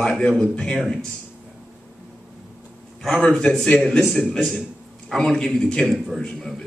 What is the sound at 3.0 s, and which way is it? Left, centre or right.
A man's voice, centre.